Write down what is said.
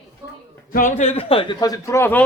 자, 아무튼 얘들아, 이제 다시 돌아와서.